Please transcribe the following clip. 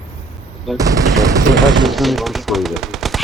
Her nişanê xwe şoyre.